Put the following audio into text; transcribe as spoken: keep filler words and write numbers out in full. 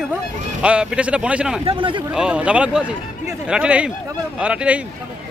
পিঠা চিঠা বনাইছে না নাই? অঁ, যাব লাগিব আজি। ৰাতিত আহিম, অঁ, ৰাতিত আহিম।